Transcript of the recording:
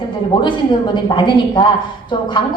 말씀들을 모르시는 분들이 많으니까 좀 광고.